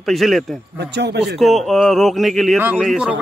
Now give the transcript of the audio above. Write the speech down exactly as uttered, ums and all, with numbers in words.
पैसे लेते हैं, बच्चों को उसको रोकने के लिए तुमने ये सब।